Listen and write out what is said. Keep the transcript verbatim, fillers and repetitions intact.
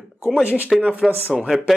Como a gente tem na fração, repete